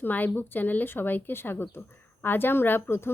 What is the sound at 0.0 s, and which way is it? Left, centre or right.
A woman's voice, left.